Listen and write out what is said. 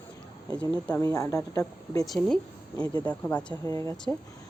এই জন্য তো আমি ডাঁটাটা বেছে নিই। এই যে দেখো বাছা হয়ে গেছে।